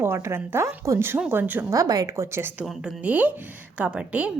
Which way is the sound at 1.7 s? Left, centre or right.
Right.